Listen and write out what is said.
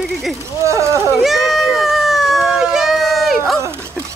Whoa. Yeah! Yay! Oh!